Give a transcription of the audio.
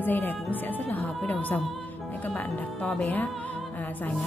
Dây này cũng sẽ rất là hợp với đầu rồng. Đấy, các bạn đặt to bé, dài ngắn.